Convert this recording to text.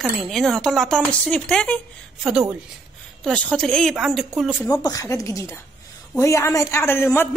كمان، يعني أنا هطلع طعم الصيني بتاعي، فدول عشان خاطر إيه يبقى عندك كله في المطبخ حاجات جديدة. وهي عملت قاعدة للمطبخ.